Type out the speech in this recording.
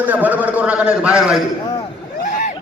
बडबड करू नका, नाही बाहेर व्हायचं.